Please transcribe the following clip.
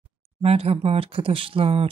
Merhaba arkadaşlar.